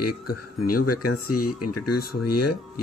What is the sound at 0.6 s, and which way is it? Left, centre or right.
Speech, left.